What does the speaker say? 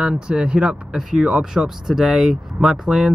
To hit up a few op shops today. My plans